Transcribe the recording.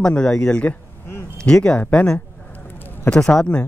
बंद हो जाएगी जल के। ये क्या है, पेन है? अच्छा साथ में।